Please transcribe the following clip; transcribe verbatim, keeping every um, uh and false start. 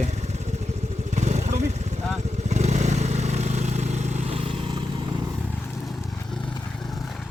हा.